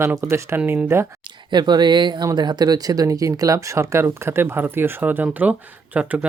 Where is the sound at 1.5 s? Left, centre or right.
Right.